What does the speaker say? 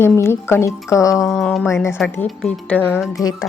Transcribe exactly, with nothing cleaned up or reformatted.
मी कणिक मळण्यासाठी पीठ घेत.